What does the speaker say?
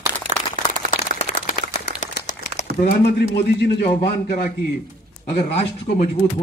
प्रधानमंत्री मोदी जी ने जो आह्वान करा कि अगर राष्ट्र को मजबूत